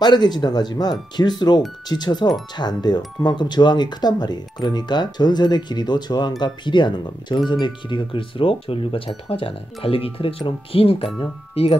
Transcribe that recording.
빠르게 지나가지만 길수록 지쳐서 잘 안 돼요. 그만큼 저항이 크단 말이에요. 그러니까 전선의 길이도 저항과 비례하는 겁니다. 전선의 길이가 클수록 전류가 잘 통하지 않아요. 달리기 트랙처럼 기니까요. 이해가